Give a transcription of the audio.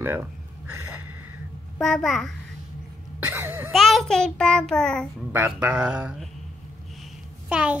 Now. Baba. They say Baba. Baba. Say.